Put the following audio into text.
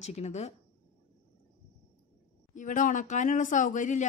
വെച്ചിരിക്കുന്നത്. ഇവിടെ ഉണക്കാനുള്ള സൗകര്യമില്ല.